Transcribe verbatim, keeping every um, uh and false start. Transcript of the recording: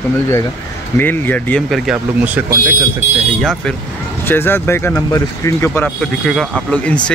मिल जाएगा। मेल या डीएम करके आप लोग मुझसे कांटेक्ट कर सकते हैं, या फिर शहजाद भाई का नंबर स्क्रीन के ऊपर आपको दिखेगा, आप लोग इनसे।